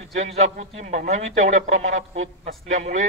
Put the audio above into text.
जनजागृती म्हणावी तेवढ्या प्रमाणात होत नसल्यामुळे.